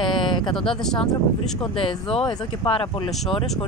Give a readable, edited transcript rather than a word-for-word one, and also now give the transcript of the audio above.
Εκατοντάδες άνθρωποι βρίσκονται εδώ και πάρα πολλές ώρες.